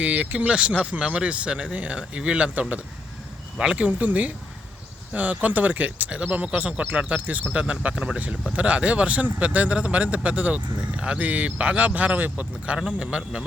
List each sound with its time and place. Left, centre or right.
0.0 s a man's voice: right
3.8 s a man's voice: right